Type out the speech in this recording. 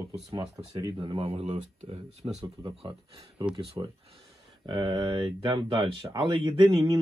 Тут смазка вся рідна, немає можливості, смислу туди пхати руки свої. Йдемо далі. Але єдиний мінус.